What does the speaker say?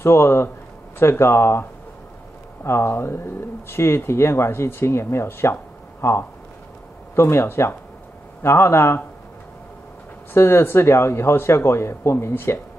做这个去体验馆去清也没有效，都没有效。然后呢，甚至治疗以后效果也不明显。